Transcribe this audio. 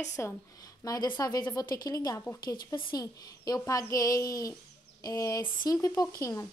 Mas dessa vez eu vou ter que ligar, porque, tipo assim, eu paguei 5 e pouquinho.